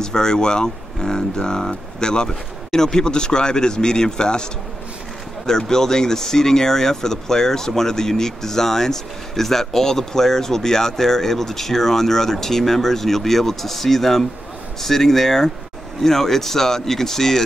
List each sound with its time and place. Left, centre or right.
0.0 s speech: left
5.5 s speech: centre